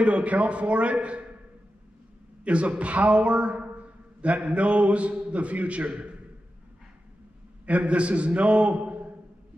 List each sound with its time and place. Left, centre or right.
0.0 s a man's voice: right
2.4 s a man's voice: right
7.6 s a man's voice: right